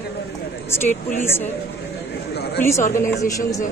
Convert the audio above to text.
State police है, police organisations है।